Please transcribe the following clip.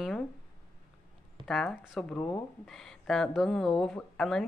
Tá? Que sobrou, tá? Do ano novo. A Nani.